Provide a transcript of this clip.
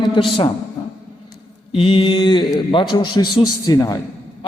Те ж саме. Так? І бачимо, що Ісус зціляє.